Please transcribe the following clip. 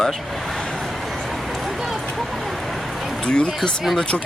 Duyuru kısmında çok